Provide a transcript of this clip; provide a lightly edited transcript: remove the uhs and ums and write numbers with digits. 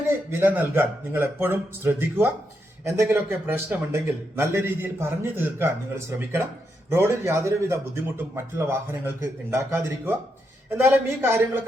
വില നൽകാൻ നിങ്ങൾ എപ്പോഴും ശ്രദ്ധിക്കുക. എന്തെങ്കിലുമൊക്കെ പ്രശ്നമുണ്ടെങ്കിൽ നല്ല രീതിയിൽ പറഞ്ഞു തീർക്കാൻ നിങ്ങൾ ശ്രമിക്കണം. റോഡിൽ യാതൊരുവിധ ബുദ്ധിമുട്ടും മറ്റുള്ള വാഹനങ്ങൾക്ക് ഉണ്ടാക്കാതിരിക്കുക. എന്നാലും ഈ കാര്യങ്ങളൊക്കെ.